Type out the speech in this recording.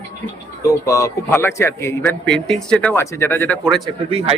তো খুব ভালো লাগছে আর কি। ইভেন পেন্টিংস যেটাও আছে, যেটা যেটা করেছে, খুবই হাই।